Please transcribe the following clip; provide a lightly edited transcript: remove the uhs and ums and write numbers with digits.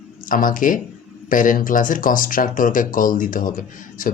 আমাকে প্যারেন্ট ক্লাসের কনস্ট্রাক্টরকে কল দিতে হবে। সো